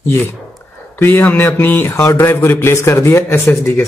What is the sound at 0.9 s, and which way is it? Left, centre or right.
Speech, left.